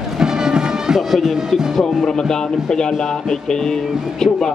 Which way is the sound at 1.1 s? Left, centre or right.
Centre.